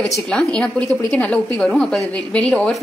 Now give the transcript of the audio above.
வச்சுக்கலாம். ஏன்னா புளிக்க புளிக்க நல்லா உப்பி வரும். அப்போ அது வெளியில ஓவர்.